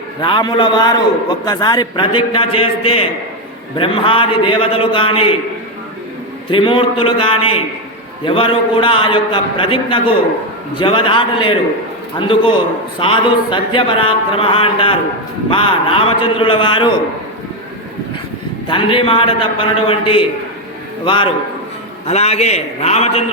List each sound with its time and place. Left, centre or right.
0.2 s speech: centre
6.5 s speech: left
18.7 s speech: left